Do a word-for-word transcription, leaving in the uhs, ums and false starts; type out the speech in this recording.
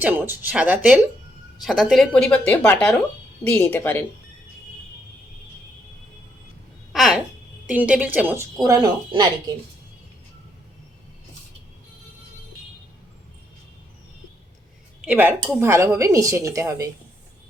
চামচ সাদা তেল, সাদা তেলের পরিবর্তে বাটারও দিয়ে নিতে পারেন। আর তিন টেবিল চামচ কোরানো নারিকেল। এবার খুব ভালোভাবে মিশিয়ে নিতে হবে।